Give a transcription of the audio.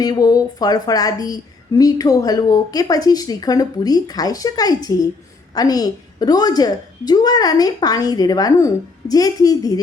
મેવો, ફળફળાદી, મીઠો હલવો કે પછી શ્રીખંડ પૂરી ખાઈ શકાય છે. અને રોજ જુવારાને પાણી રેડવાનું, જેથી ધીરે.